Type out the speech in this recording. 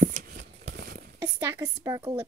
A stack of sparkle lip.